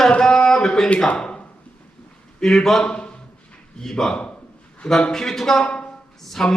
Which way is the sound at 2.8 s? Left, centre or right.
Left.